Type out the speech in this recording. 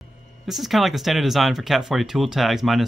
This is kind of like the standard design for Cat 40 tool tags minus